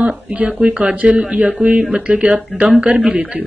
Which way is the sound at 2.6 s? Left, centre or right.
Right.